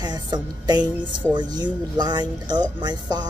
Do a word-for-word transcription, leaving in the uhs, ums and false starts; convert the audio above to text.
Has some things for you lined up. My father.